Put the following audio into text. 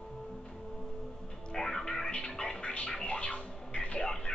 Minor damage to cockpit stabilizer. Inform.